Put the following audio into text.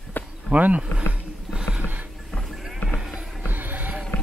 Bueno.